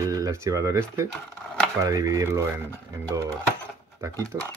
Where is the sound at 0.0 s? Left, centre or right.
Centre.